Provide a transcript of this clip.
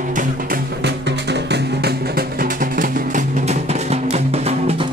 (no speech)